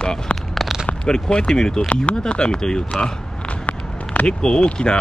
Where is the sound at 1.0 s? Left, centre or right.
Left.